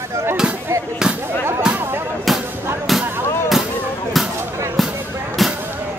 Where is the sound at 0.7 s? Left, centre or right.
Right.